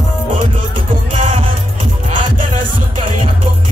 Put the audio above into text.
Olotukonga ata na suka ya.